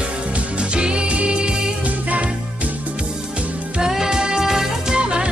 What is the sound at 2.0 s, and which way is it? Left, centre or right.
Music, right.